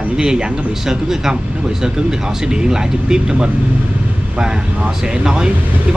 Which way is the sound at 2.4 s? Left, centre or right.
Centre.